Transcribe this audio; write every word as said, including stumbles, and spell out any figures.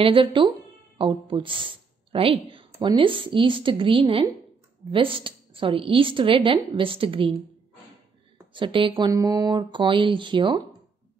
Another two outputs, right? One is east green and west, sorry, east red and west green. So take one more coil here.